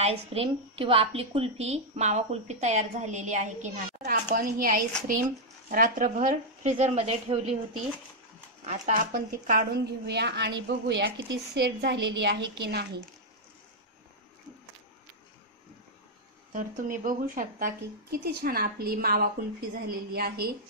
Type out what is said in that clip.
Ice cream किंवा आपली कुल्फी, मावा कुल्फी तयार झालेली आहे की नाही. तर आपण ही आईस्क्रीम रात्रभर फ्रीजरमध्ये ठेवली होती. आता आपण ती काढून घेऊया आणि बघूया किती सेट झालेली आहे की नाही. तर तुम्ही बघू शकता की किती छान आपली मावा कुल्फी झालेली आहे.